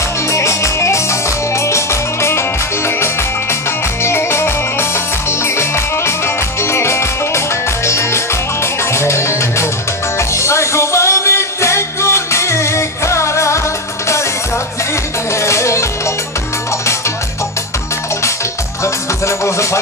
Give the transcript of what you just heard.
Най-хубавите коли кара тарикатите.